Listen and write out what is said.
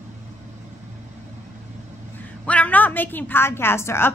When I'm not making podcasts or